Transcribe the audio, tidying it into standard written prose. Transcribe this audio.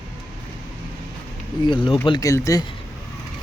ఇక లోపలికి వెళ్తే.